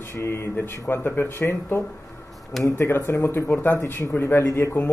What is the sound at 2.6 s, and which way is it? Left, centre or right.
Speech, left.